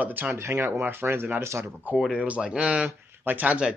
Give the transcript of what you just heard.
At the time, just hanging out with my friends, and I just started recording. It was like times I